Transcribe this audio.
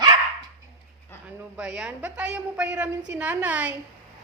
Ano ba yan? Ba't ayaw mo pahiramin si nanay?